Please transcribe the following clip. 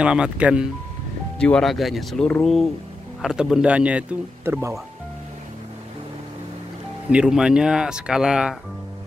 Menyelamatkan jiwa raganya, seluruh harta bendanya itu terbawa. Ini rumahnya skala.